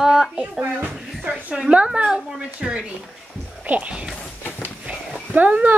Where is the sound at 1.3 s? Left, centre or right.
Centre.